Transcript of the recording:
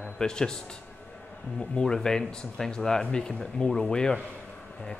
But it's just more events and things like that and making it more aware.